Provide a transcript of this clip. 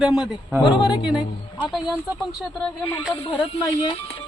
मध्ये, बरोबर आहे की नाही? आता यांचं पण क्षेत्र हे म्हणतात भरत नाहीये.